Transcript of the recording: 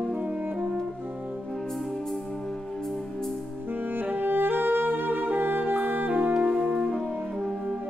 (no speech)